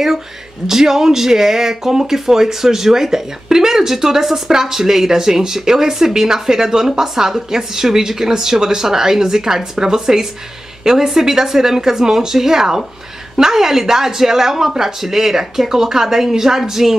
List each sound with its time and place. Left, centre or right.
0.7 s speech: centre